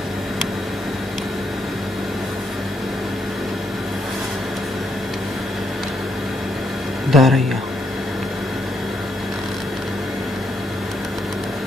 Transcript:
داريا.